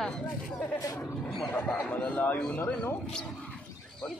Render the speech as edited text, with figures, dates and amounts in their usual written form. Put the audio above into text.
Malalayo na rin, no?